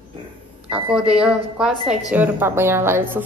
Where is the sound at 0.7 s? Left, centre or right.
Centre.